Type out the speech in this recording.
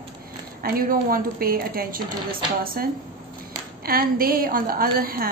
And you don't want to pay attention to this person. And they, on the other hand,